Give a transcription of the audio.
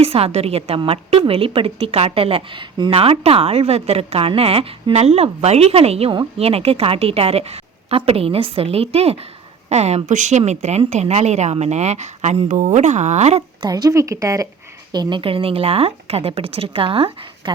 சாதுரியத்தை மட்டும் வெளிப்படுத்தி காட்டலை, நாட்டை ஆள்வதற்கான நல்ல வழிகளையும் எனக்கு காட்டிட்டாரு அப்படின்னு சொல்லிட்டு புஷ்யமித்ரன் தெனாலிராமனை அன்போடு ஆற தழுவிக்கிட்டாரு. என்ன குழந்தைங்களா, கதை பிடிச்சிருக்கா?